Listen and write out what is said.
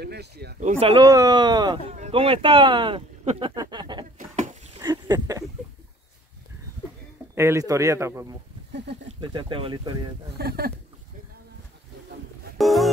Un saludo. ¿Cómo está? Es la historieta, pues. Le chateo la historieta.